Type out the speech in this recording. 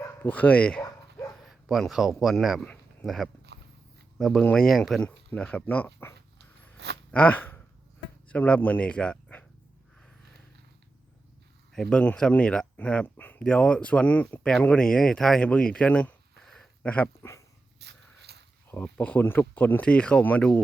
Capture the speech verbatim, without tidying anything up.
ผู้เคย ป้อนข้าวป้อนน้ำนะครับ มาเบิ่งมาแย่งเพิ่นนะครับเนาะ อ่ะ สำหรับมื้อนี้ก็ ให้เบิ่งซ้ำนี่ละนะครับ เดี๋ยวสวนแปลนก็นี่ให้ถ่ายให้เบิ่งอีกเทื่อนึง นะครับ ขอบพระคุณทุกคนที่เข้ามาดู